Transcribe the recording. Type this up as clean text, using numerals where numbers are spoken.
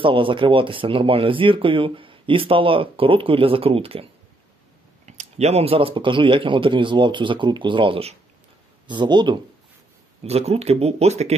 Стала закриватися нормально зіркою і стала короткою для закрутки. Я вам зараз покажу, як я модернізував цю закрутку зразу ж. З заводу в закрутки був ось такий.